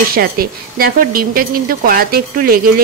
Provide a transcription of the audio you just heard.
সাথে। দেখো ডিমটা কিন্তু কড়াতে একটু লেগে।